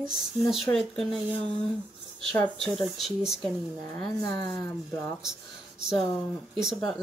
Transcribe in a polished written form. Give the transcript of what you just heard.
Na-shred ko na yung sharp cheddar cheese kanina na blocks. So, it's about